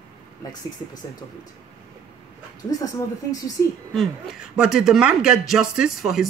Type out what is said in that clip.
Like 60% of it. So these are some of the things you see. But did the man get justice for his